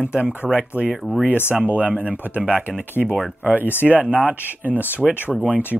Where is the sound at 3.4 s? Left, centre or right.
Right.